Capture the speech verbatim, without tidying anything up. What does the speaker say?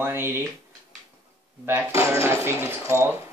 one eighty back turn, I think it's called.